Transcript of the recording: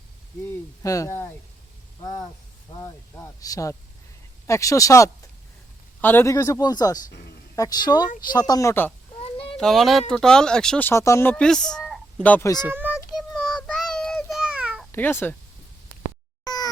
3, হ্যাঁ। 4, 5, 6, 7। 7, 107। আর এদিকে হচ্ছে 50, 157টা। তার মানে টোটাল 157 পিস ডাব হয়েছে। ঠিক আছে।